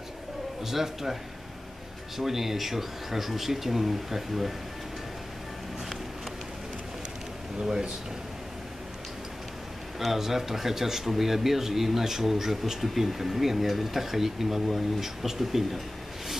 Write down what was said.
Завтра, сегодня я еще хожу с этим, как его называется. А завтра хотят, чтобы я без, и начал уже по ступенькам. Блин, я ведь так ходить не могу, они еще по ступенькам.